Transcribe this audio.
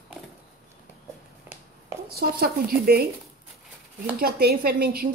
Só sacudir bem. A gente já tem o fermentinho.